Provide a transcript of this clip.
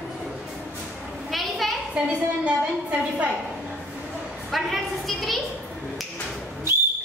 95. 77, 11, 75. 163.